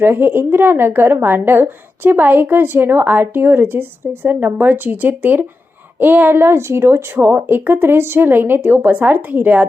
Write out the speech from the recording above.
રહે ઇન્દિરાનગર, માંડલ, જે બાઇક જેનો RTO registration number GJ 13 AL 0631 જે લઈને તેઓ પસાર થઈ રહ્યા.